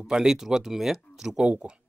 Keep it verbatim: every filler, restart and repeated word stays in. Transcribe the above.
Upande hii tulikuwa tume tulikuwa huko.